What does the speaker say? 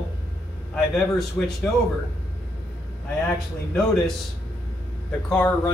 I've ever switched over, I actually notice the car